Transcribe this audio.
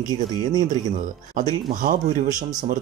ലൈംഗികതയെ നിയന്ത്രിക്കുന്നത്. അതിൽ മഹാഭൂരിപക്ഷം.